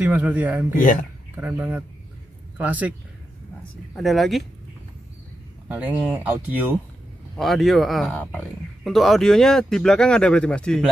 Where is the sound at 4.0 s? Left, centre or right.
Centre.